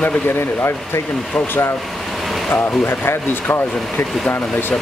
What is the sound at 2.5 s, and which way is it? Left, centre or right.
Speech, left.